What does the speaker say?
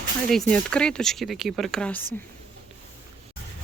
Різні відкриточки, такі прикраси.